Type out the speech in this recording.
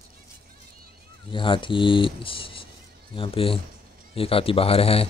ये हाथी यहाँ पे एक हाथी बाहर है।